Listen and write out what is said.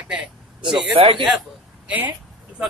That. Little Shit, it's faggot. whatever. And you fucking.